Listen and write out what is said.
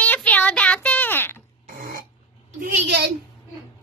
Do you feel about that? Very good.